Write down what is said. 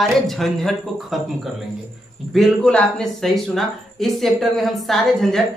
सारे झंझट को खत्म कर लेंगे। बिल्कुल आपने सही सुना, इस चैप्टर में हम सारे झंझट।